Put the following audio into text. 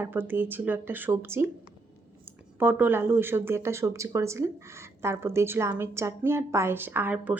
তারপর দিয়েছিল একটা সবজি, পটল আলু এসব দিয়ে একটা সবজি করেছিলেন। তারপর দিয়েছিল আমের চাটনি আর পায়েস। আর।